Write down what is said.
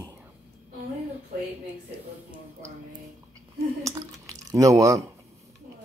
Only the plate makes it look more gourmet. You know what?